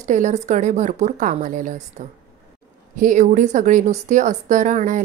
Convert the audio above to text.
टेलर्सकडे भरपूर काम आलेलं असतं. ही एवढी सगळी नुसती अस्तर आणायला.